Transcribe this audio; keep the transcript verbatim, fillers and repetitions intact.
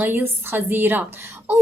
Mayıs, Haziran. O